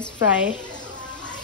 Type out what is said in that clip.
Fry.